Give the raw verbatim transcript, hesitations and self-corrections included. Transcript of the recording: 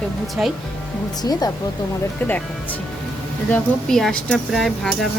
গুছাই, গুছিয়ে তারপর তোমাদেরকে দেখাচ্ছি। দেখো, পেঁয়াজটা প্রায় ভাজা।